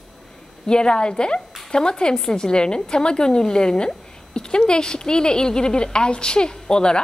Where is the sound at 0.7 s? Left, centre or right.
Left.